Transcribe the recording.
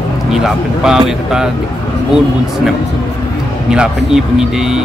Ngi la pynpaw ïa kata bun bun snem. Ngi la pyni ba ngi dei.